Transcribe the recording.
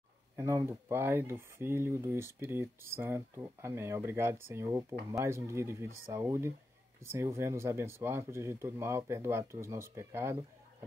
Em nome do Pai, do Filho e do Espírito Santo. Amém. Obrigado, Senhor, por mais um dia de vida e saúde. Que o Senhor venha nos abençoar, proteger de todo mal, perdoar todos os nossos pecados.